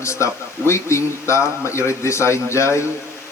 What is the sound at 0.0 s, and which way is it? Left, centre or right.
Speech, left.